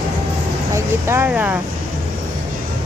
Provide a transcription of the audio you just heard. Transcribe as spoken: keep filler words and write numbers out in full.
May gitara.